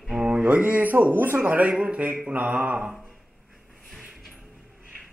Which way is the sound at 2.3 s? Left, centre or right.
Right.